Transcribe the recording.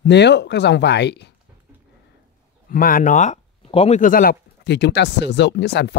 Nếu các dòng vải mà nó có nguy cơ ra lọc thì chúng ta sử dụng những sản phẩm.